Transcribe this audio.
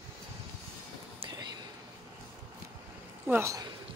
Okay. Well.